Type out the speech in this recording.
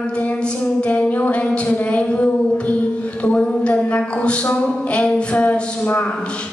Dancing Daniel, and today we will be doing the Knuckle Song and First March.